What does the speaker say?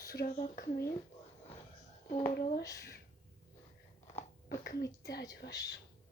Kusura bakmayın. Bu aralar bakım ihtiyacı var.